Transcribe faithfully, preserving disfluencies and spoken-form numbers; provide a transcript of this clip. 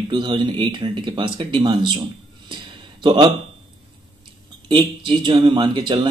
Two thousand eight hundred के पास का demand zone. तो अब एक चीज जो हमें मान के चलना।